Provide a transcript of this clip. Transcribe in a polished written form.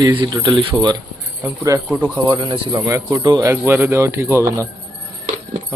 দিয়েছি টোটালি সবার। আমি পুরো এক কোটো খাবার এনেছিলাম, এক কোটো একবারে দেওয়া ঠিক হবে না।